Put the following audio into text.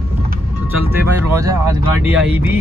तो चलते भाई रोज है, आज गाड़ी आई भी।